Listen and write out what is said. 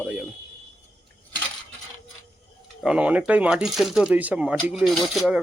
করা যাবে, কারণ অনেকটাই মাটি ফেলতে হতো। এইসব মাটিগুলো এবছর আর।